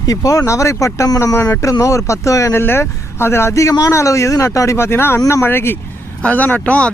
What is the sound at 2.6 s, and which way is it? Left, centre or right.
Speech, left.